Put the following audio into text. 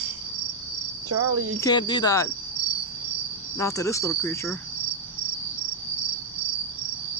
Charlie, you can't do that. Not to this little creature.